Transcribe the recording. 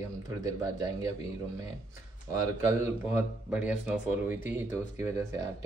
हम थोड़ी देर बाद जाएंगे, अभी रूम में। और कल बहुत बढ़िया स्नोफॉल हुई थी, तो उसकी वजह से आज।